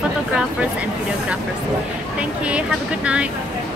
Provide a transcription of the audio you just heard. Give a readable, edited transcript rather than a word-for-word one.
Photographers and videographers. Thank you. Have a good night.